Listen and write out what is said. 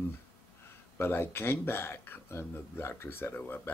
But I came back, and the doctor said I went back.